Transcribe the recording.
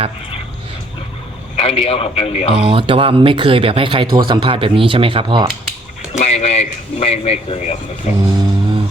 ครั้งเดียวครับครั้งเดียว อ๋อแต่ว่าไม่เคยแบบให้ใครโทรสัมภาษณ์แบบนี้ใช่ไหมครับพ่อ ไม่เคยครับไม่เคย อืม